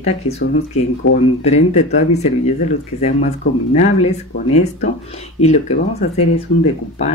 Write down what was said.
Que son los que encontré entre todas mis servilletas, los que sean más combinables con esto. Y lo que vamos a hacer es un decoupage.